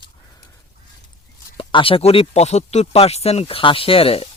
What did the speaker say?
আশা করি 75% ঘাসের।